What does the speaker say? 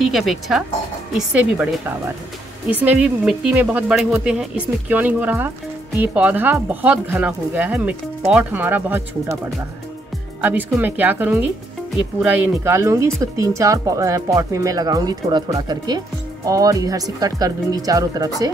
की अपेक्षा इससे भी बड़े फ्लावर हैं। इसमें भी मिट्टी में बहुत बड़े होते हैं। इसमें क्यों नहीं हो रहा कि ये पौधा बहुत घना हो गया है, पॉट हमारा बहुत छोटा पड़ रहा है। अब इसको मैं क्या करूँगी, ये पूरा ये निकाल लूँगी, इसको 3-4 पॉट में मैं लगाऊंगी थोड़ा थोड़ा करके, और इधर से कट कर दूंगी चारों तरफ से।